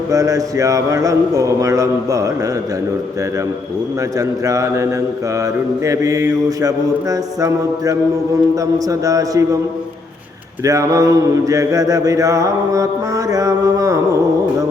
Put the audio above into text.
ബലശ്യാമളം Komalam ബാണധനുർധരം പൂർണ്ണചന്ദ്രാനനം കാരുണ്യപീയൂഷപൂർണ്ണസമുദ്രം Mukundam Sadasivam രാമം ജഗദഭിരാമമാത്മാ രാമമാമോദം.